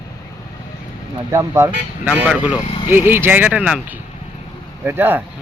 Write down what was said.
Dumper. ডাম্পারগুলো। এই জায়গাটার নাম কি? এটা?